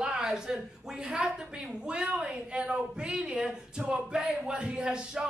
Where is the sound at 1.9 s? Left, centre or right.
Centre.